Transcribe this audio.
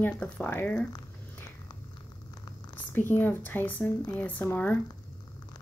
At the fire. Speaking of Tyson ASMR.